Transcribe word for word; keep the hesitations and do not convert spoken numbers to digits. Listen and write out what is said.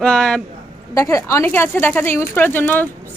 দেখা অনেকে আছে, দেখা যায় ইউজ করার জন্য।